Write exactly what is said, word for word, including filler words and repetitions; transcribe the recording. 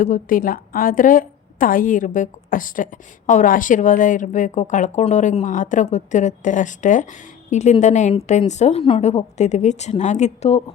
ಗೊತ್ತಿಲ್ಲ, ಆದರೆ ತಾಯಿ ಇರಬೇಕು ಅಷ್ಟೇ, ಅವ್ರ ಆಶೀರ್ವಾದ ಇರಬೇಕು. ಕಳ್ಕೊಂಡವ್ರಿಗೆ ಮಾತ್ರ ಗೊತ್ತಿರುತ್ತೆ ಅಷ್ಟೇ. ಇಲ್ಲಿಂದನೇ ಎಂಟ್ರೆನ್ಸು ನೋಡಿ ಹೋಗ್ತಿದ್ವಿ, ಚೆನ್ನಾಗಿತ್ತು.